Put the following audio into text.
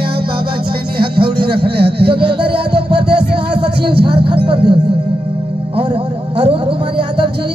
बाबा छेनी हथौड़ी रखले हथिन। जोगेंद्र यादव प्रदेश महासचिव झारखंड प्रदेश और अरुण कुमार यादव जी।